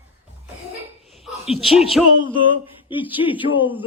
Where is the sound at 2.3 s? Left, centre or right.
Centre.